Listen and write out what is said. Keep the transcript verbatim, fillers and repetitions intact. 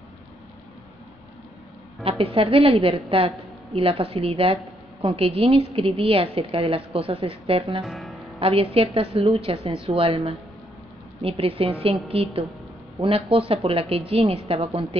A pesar de la libertad y la facilidad con que Jim escribía acerca de las cosas externas, había ciertas luchas en su alma. Mi presencia en Quito, una cosa por la que Jim estaba contento.